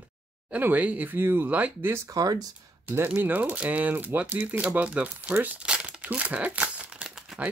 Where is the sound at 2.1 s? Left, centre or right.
Right.